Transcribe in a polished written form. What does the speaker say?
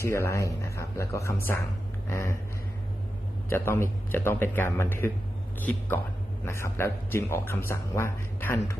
ชื่ออะไรนะครับ แล้วก็คำสั่ง จะต้องเป็นการบันทึกคลิปก่อนนะครับ แล้วจึงออกคำสั่งว่าท่านถูก